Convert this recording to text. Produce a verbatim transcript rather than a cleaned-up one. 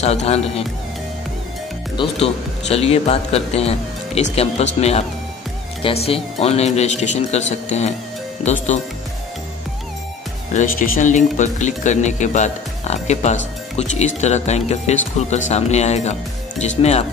सावधान रहें। दोस्तों, चलिए बात करते हैं इस कैंपस में आप कैसे ऑनलाइन रजिस्ट्रेशन कर सकते हैं। दोस्तों, रजिस्ट्रेशन लिंक पर क्लिक करने के बाद आपके पास कुछ इस तरह का इंटरफेस खुलकर सामने आएगा, जिसमें आप।